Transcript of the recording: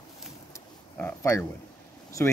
firewood. So we